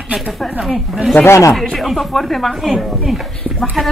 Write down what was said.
اتفقنا. اتفقنا. اجي اقطف ورده معكم. ما حدا.